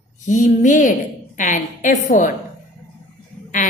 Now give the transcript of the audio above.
He made an effort.